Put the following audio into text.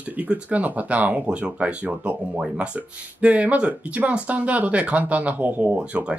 いくつかのパターンをご紹介しようと思います。で、まず一番スタンダードで簡単な方法を紹介。